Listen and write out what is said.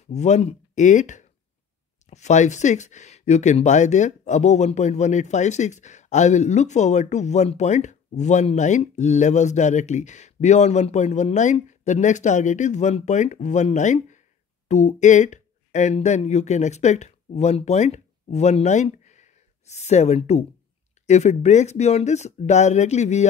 1856, you can buy there. Above 1.1856, I will look forward to 1.19 levels directly. Beyond 1.19, the next target is 1.1928, and then you can expect 1.1972. If it breaks beyond this, directly we